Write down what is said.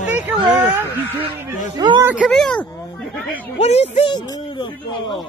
Think, Aurora? Aurora, come here. What do you think? Beautiful.